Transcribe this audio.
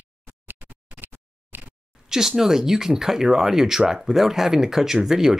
Just know that you can cut your audio track without having to cut your video